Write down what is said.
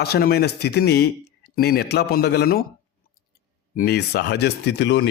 నాశనమైన స్థితిని నేనెట్లా పొందగలను? నీ సహజ స్థితిలో.